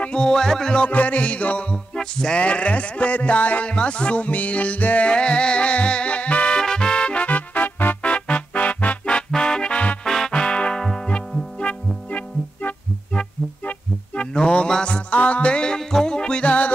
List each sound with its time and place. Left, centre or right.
0.0 s music: centre
0.8 s music: left
2.0 s music: centre
6.6 s music: centre
10.0 s music: centre
10.3 s music: centre